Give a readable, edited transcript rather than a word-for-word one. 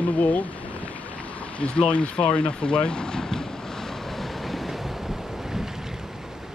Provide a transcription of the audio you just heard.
On the wall, his line's far enough away.